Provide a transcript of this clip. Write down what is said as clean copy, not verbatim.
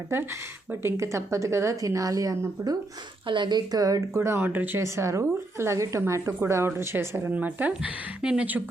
But ఇంకా తప్పదు కదా తినాలి అన్నప్పుడు. అలాగే కర్డ్ కూడా ఆర్డర్ చేశారు, అలాగే టొమాటో కూడా ఆర్డర్ చేశారనమాట. నిన్న.